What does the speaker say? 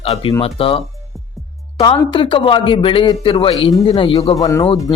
ಅಭಿಮತ. ತಾಂತ್ರಿಕವಾಗಿ ಬೆಳೆಯುತ್ತಿರುವ ಇಂದಿನ ಯುಗವನ್ನು.